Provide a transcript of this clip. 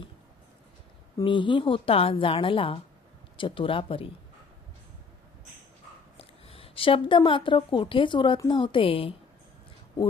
मीही होता जाणला चतुरापरी. शब्द मात्र कोठेच उरत नव्हते.